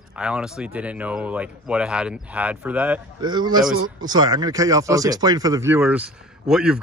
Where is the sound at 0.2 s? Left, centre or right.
Centre.